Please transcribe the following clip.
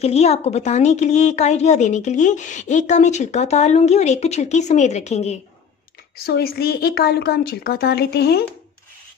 के लिए, आपको बताने के लिए, एक आइडिया देने के लिए एक का मैं छिलका उतार लूँगी और एक को छिलके समेत रखेंगे। सो इसलिए एक आलू का हम छिलका उतार लेते हैं।